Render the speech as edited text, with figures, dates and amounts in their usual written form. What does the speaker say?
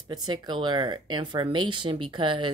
Particular information because